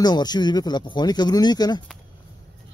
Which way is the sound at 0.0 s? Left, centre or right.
Centre.